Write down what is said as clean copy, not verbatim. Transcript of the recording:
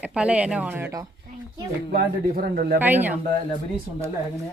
പല ഇനമാണ് കേട്ടോ. Egg plant different, Lebanon ഉണ്ട്, ലെബനീസ് ഉണ്ട് അല്ലേ? അങ്ങനെ.